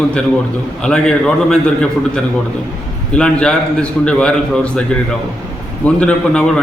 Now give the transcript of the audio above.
తినకూడదు. అలాగే రోడ్ల మీద దొరికే ఫుడ్ తినకూడదు. ఇలాంటి జాగ్రత్తలు తీసుకుంటే వైరల్ ఫీవర్స్ దగ్గరికి రావు. గొంతు నొప్పి ఉన్నా కూడా.